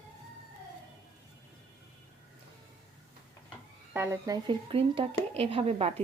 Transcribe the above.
Palette নাইফের ক্রিমটাকে এভাবে বাটি।